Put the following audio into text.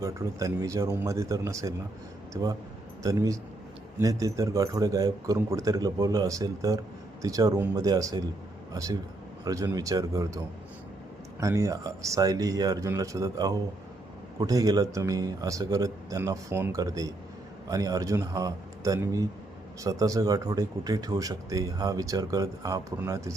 गाठोडं तन्वीच्या रूममध्ये तर नसेल ना? तेव्हा तन्वीने ते तर गाठोडे गायब करून कुठेतरी लपवलं असेल तर तिच्या रूममध्ये असेल, असे अर्जुन विचार करतो. आणि सायली ही अर्जुनला शोधत, अहो कुठे गेलात तुम्ही, असं करत त्यांना फोन करते. आणि अर्जुन हा तन्वी स्वतःचं गाठोडे कुठे ठेवू शकते हा विचार करत हा पूर्ण तिचा.